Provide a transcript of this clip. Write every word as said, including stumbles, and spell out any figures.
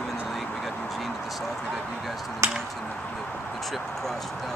In the league, we got Eugene to the south, we got you guys to the north, and the, the, the trip across to Dallas.